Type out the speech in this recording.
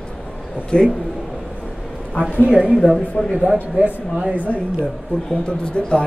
Ok? Aqui ainda a uniformidade desce mais ainda por conta dos detalhes.